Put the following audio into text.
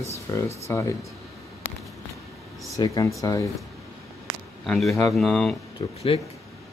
First side, second side, and we have now to click.